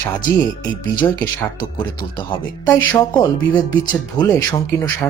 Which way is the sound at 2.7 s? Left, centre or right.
Centre.